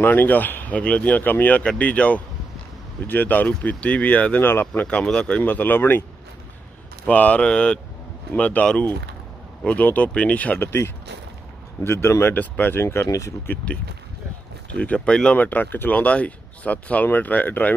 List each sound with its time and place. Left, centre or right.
0.0 s speech: left
4.8 s speech: centre
7.1 s speech: centre
10.6 s speech: left
14.8 s speech: centre